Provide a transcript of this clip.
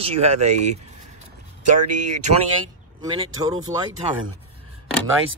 You have a 28-minute total flight time. Nice.